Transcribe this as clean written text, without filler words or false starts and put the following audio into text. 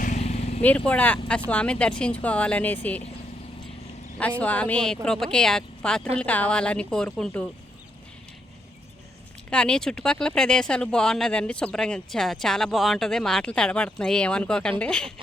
మీరు కూడా ఆ స్వామిని దర్శించుకోవాలనేసి, ఆ స్వామి కృపకి పాత్రులు కావాలని కోరుకుంటూ. కానీ చుట్టుపక్కల ప్రదేశాలు బాగున్నదండి, శుభ్రంగా చాలా బాగుంటుంది. మాటలు తడబడుతున్నాయి, ఏమనుకోకండి.